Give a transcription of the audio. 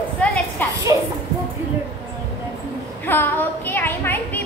So let's start. She's a popular girl. Okay, I might be.